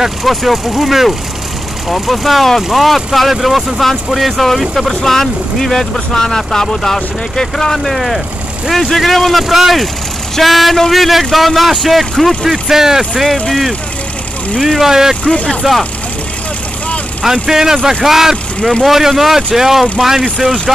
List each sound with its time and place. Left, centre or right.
0.2 s speech: centre
5.1 s speech: centre
12.4 s speech: centre
13.3 s speech: centre
17.2 s speech: centre
18.6 s speech: left
18.9 s speech: centre